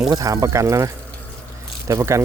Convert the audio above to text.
ผมก็ถามประกันแล้วนะ แต่ประกัน